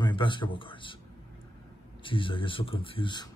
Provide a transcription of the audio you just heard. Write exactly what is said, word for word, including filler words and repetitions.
I mean basketball cards. Jeez, I get so confused.